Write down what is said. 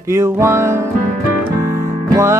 You want.